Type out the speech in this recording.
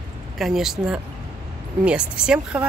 Конечно, мест всем хватит.